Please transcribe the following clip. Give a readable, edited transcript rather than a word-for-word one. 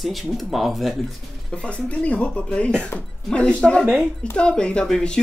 Sente muito mal, velho. Eu falo assim, não tem nem roupa pra isso. Mas a gente tava bem. A gente tava bem vestido.